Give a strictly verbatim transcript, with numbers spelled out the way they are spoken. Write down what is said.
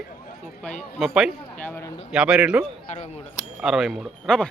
ముప్పై. ముప్పై. యాభై రెండు. యాభై రెండు. అరవై మూడు. అరవై మూడు. రాబా.